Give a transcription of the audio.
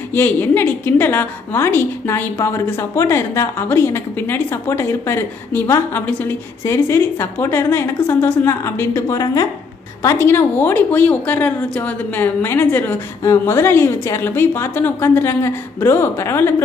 ஏ என்னடி கிண்டலா, வாடி, நான் இப்போ அவருக்கு சப்போர்ட்டாக இருந்தால் அவர் எனக்கு பின்னாடி சப்போர்ட்டாக இருப்பார், நீ வா அப்படின்னு சொல்லி, சரி சரி சப்போர்ட்டாக இருந்தால் எனக்கு சந்தோஷம்தான் அப்படின்ட்டு போகிறாங்க. பார்த்தீங்கன்னா ஓடி போய் உட்கார்றாரு. அது மேனேஜர் முதலாளி சேரில் போய் பார்த்தோன்னே உட்காந்துடுறாங்க. ப்ரோ பரவாயில்ல.